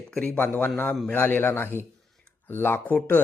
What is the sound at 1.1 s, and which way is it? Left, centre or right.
Speech, left.